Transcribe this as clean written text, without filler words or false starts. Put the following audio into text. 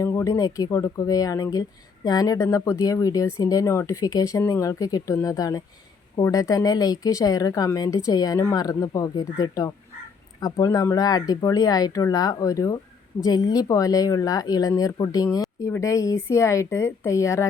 കൂടി നെക്കി കൊടുക്കുകയാണെങ്കിൽ ഞാനിടുന്ന പുതിയ വീഡിയോസിന്റെ നോട്ടിഫിക്കേഷൻ നിങ്ങൾക്ക് കിട്ടുന്നതാണ്. കൂടെ തന്നെ like, share, comment ചെയ്യാനും മറന്നു പോകരുത് കേട്ടോ. അപ്പോൾ നമ്മൾ അടിപൊളിയായിട്ടുള്ള ഒരു ജെല്ലി പോലെയുള്ള ഇളനീർ പുഡിങ് ഇവിടെ ഈസി ആയിട്ട് തയ്യാറാക്കി.